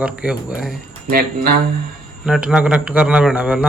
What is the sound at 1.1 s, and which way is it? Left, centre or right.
Speech, right.